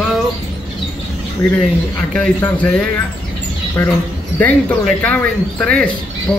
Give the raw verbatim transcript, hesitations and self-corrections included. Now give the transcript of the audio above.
Miren a qué distancia llega, pero dentro le caben tres.